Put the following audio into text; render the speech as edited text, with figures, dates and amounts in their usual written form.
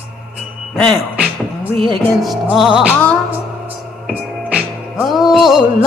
Now, we against all odds. Oh,